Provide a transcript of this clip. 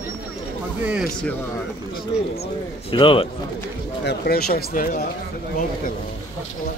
Pa gdje si radio? Si dobar? Evo, prešao sve, a mobitel.